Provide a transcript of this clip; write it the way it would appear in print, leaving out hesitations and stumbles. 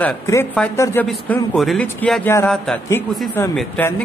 Crack fighter जब इस film को रिलीज किया जा रहा था, ठीक उसी समय में ट्रेंडिंग।